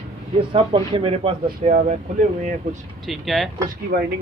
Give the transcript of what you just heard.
ये सब पंखे मेरे पास दस्तयाब है, खुले हुए हैं कुछ, ठीक है, कुछ की वाइंडिंग।